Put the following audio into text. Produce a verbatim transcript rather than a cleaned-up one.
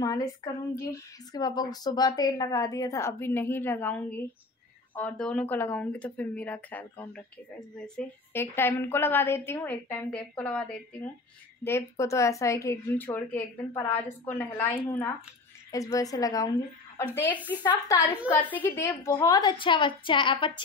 मालिश करूँगी। इसके पापा को सुबह तेल लगा दिया था, अभी नहीं लगाऊंगी, और दोनों को लगाऊंगी तो फिर मेरा ख्याल कौन रखेगा। इस वजह से एक टाइम इनको लगा देती हूँ, एक टाइम देव को लगा देती हूँ। देव को तो ऐसा है कि एक दिन छोड़ के एक दिन, पर आज इसको नहलाई हूँ ना, इस वजह से लगाऊंगी। और देव की सब तारीफ करते कि देव बहुत अच्छा बच्चा है, आप अच्छे।